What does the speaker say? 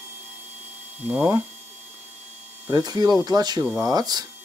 No, pred chvíľou tlačil vác.